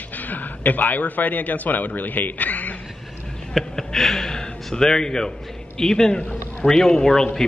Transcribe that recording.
If I were fighting against one, I would really hate. So there you go. Even real world people.